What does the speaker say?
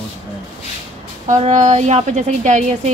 और यहाँ पे जैसे कि डायरिया से।